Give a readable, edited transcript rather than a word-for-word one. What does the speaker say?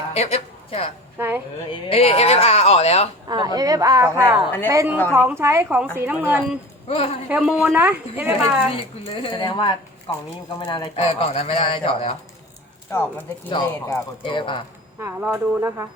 F F ใช่ ไหน เอ F F R ออกแล้ว FFR ค่ะ เป็นของใช้ของสีน้ำเงินเทลมูนนะ FFR แสดงว่ากล่องนี้ก็ไม่น่าได้ เออกล่องนั้นไม่ได้เจาะแล้ว จอกมันจะกินเลทกับ F F R รอดูนะคะ